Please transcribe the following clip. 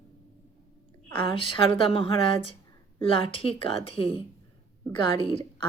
আর সারদা মহারাজ লাঠি কাঁধে গাড়ির।